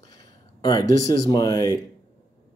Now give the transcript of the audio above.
All right, this is my